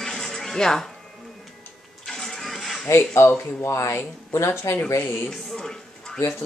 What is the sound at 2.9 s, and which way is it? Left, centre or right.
Speech, left.